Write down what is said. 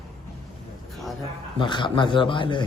ขาดครับ มาขาดมาสบายเลย